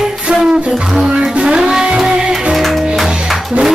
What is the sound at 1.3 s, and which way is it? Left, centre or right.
Music, right.